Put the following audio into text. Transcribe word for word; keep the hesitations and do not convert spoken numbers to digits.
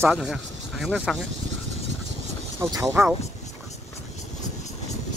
山嚟啊，係咁樣生嘅，有草烤。